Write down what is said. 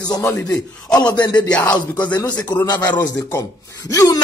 Is on holiday. All of them dey their house because they know say coronavirus dey come. You.